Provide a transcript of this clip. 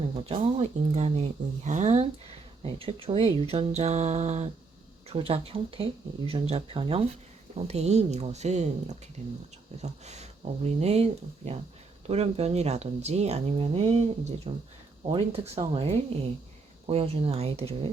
거죠. 인간에 의한 네, 최초의 유전자 조작 형태, 유전자 변형 형태인 이것은 이렇게 되는 거죠. 그래서 우리는 그냥 돌연변이라든지 아니면은 이제 좀 어린 특성을 보여주는 아이들을.